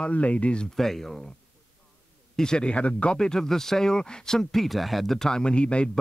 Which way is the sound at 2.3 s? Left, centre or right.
Centre.